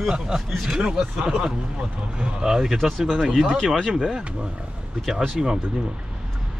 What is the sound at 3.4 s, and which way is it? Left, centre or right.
Speech, centre.